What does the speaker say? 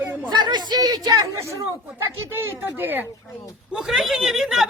За Росію тягнеш руку, так іди і туди. В Україні війна.